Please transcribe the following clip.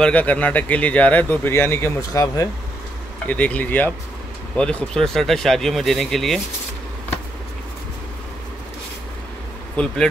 का कर्नाटक के लिए जा रहा है। दो बिरयानी के मुश्काब है, ये देख लीजिए आप। बहुत ही खूबसूरत सेट है शादियों में देने के लिए। Full plate.